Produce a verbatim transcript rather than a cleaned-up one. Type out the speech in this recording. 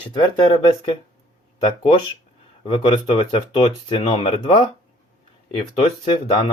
Четверта арабески також використовується в точці номер два і в точці в даному.